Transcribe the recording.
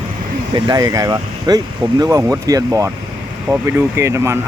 เป็นได้ยังไงวะ เฮ้ย ผมนึกว่าหัวเทียนบอด พอไปดูเกณฑ์น้ำมัน